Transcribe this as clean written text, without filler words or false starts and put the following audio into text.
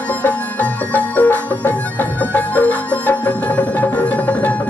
(no speech)